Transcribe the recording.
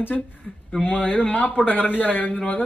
ஏதோ மாப்போட்ட கரண்டியால கரைஞ்சிருவாங்க.